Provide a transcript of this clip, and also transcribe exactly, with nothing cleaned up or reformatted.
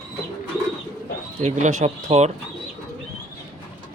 এগুলো সব থর।